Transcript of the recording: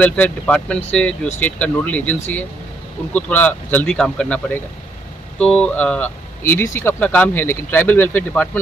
Welfare department से जो state का नोडल एजेंसी है, उनको थोड़ा जल्दी काम करना पड़ेगा। तो एडीसी का अपना काम है, लेकिन tribal welfare department.